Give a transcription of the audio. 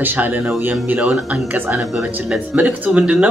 የተሻለ ነው የሚለውን አንቀጽ አነበበችለት። መልእክቱ ምንድነው?